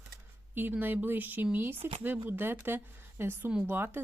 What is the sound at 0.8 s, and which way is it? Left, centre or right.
Speech, right.